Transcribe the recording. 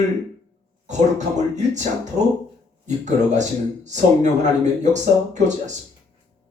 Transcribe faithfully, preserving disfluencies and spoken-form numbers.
거룩함을 잃지 않도록 이끌어 가시는 성령 하나님의 역사 교제하심이.